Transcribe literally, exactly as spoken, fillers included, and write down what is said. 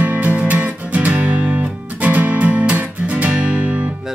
And then